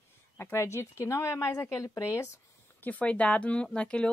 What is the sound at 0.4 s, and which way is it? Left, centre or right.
Speech, left.